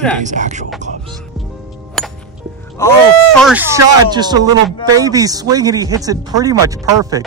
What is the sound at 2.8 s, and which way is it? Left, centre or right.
Speech, centre.